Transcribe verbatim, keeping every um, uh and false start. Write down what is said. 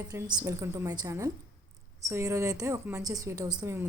Friends, welcome to my channel. So ఈరోజు అయితే ఒక మంచి స్వీట్ హౌస్తో మేము.